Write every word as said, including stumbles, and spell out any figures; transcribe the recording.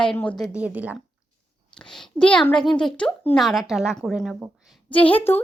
এর মধ্যে দিয়ে দিলাম। দিয়ে আমরা কিন্তু একটু নাড়াটালা করে নেব। যেহেতু।